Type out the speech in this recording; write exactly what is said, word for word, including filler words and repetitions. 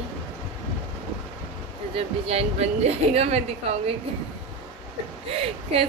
तो जब डिजाइन बन जाएगा मैं दिखाऊंगी कैसे।